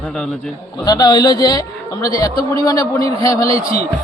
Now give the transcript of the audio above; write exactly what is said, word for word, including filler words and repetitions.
কথাটা হলো যে কথাটা হইলো যে আমরা যে এত পরিমাণে পনির খেয়ে ফেলেছি।